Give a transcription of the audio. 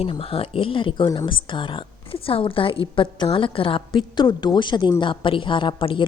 ನಮಃ. ಎಲ್ಲರಿಗೂ ನಮಸ್ಕಾರ. 2024ರ ಪಿತೃದೋಷದಿಂದ ಪರಿಹಾರ ಪಡೆಯಲು.